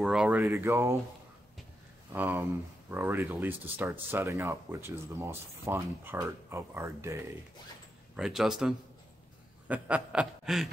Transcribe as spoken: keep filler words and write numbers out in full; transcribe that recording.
We're all ready to go. Um, we're all ready to at least to start setting up, which is the most fun part of our day. Right, Justin?